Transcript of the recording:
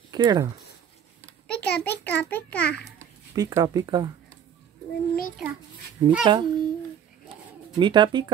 केड़ा? पिका पिका पिका। पीका पीका। मीठा। मीठा मीठा पीका।